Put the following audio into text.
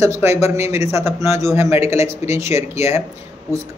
Subscriber ने मेरे साथ अपना जो है medical experience share किया है।